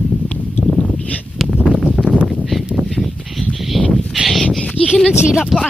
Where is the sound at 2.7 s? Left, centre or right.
Centre.